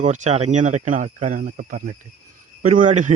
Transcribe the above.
കുറച്ച് അടങ്ങി നടക്കുന്ന ആൾക്കാരാണെന്നൊക്കെ പറഞ്ഞിട്ട് ഒരുപാട്.